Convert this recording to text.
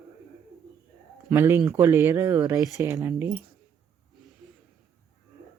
మళ్ళీ ఇంకో layer rice వేయాలండి.